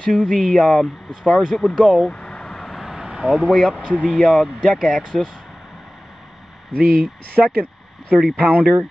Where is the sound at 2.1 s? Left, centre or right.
Left.